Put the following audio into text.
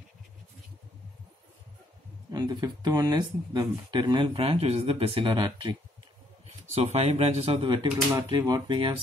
And the fifth one is the terminal branch, which is the basilar artery. So five branches of the vertebral artery, what we have